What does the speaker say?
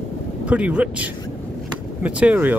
Pretty rich material.